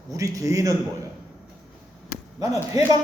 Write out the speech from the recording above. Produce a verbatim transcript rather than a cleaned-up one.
우리 개인은 뭐예요? 나는 해방.